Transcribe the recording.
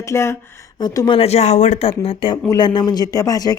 त्यातल्या तुम्हाला ज्या आवडतात ना त्या मुलांना म्हणजे त्या भाज्या.